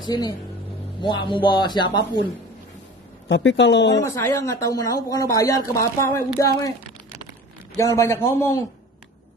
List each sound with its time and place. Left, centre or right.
0.0 s speech: centre
3.3 s speech: left
4.0 s speech: centre
7.7 s speech: centre